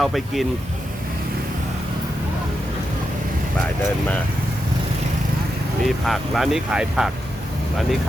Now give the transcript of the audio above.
เราไปกิน ไปเดินมา มีผักร้านนี้ขายผัก ร้านนี้